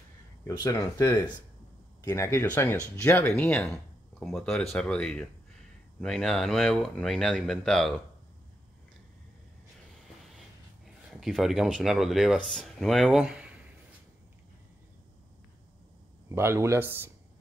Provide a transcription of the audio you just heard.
Que usaron ustedes, que en aquellos años ya venían con motores a rodillo. No hay nada nuevo, no hay nada inventado. Aquí fabricamos un árbol de levas nuevo. Válvulas.